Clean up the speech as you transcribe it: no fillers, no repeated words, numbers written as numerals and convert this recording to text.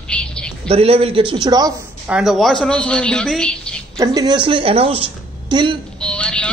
The relay will get switched off and the voice announcement will be continuously announced till